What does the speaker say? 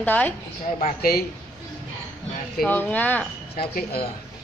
Tới. Cái 3 kg. 3 kg. Thường á. 6 kg. Ừ.